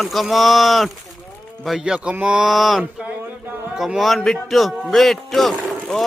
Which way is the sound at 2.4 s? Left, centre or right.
Centre.